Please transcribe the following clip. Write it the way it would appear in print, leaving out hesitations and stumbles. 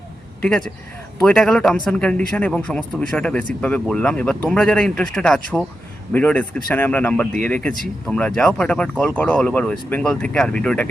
ঠিক আছে? তো এটা গেল terms and condition এবং সমস্ত বিষয়টা বেসিকভাবে বললাম। এবার তোমরা যারা ইন্টারেস্টেড আছো, ভিডিও ডেসক্রিপশানে আমরা নাম্বার দিয়ে রেখেছি, তোমরা যাও, ফটাফট কল করো অল ওভার ওয়েস্ট বেঙ্গল থেকে। আর ভিডিওটাকে